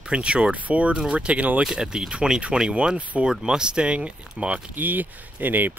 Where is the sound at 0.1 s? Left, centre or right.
Centre.